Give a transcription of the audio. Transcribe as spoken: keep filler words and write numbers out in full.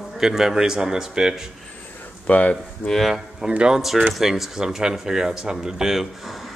Good memories on this bitch. But yeah, I'm going through things because I'm trying to figure out something to do.